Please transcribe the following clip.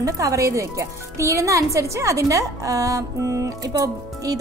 Cover ചെയ്ത് വെക്കുക. തീരുന്ന അനുസരിച്ച് അതിന്റെ ഇപ്പോൾ ഈ